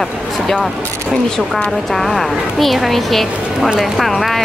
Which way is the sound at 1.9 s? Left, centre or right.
Centre.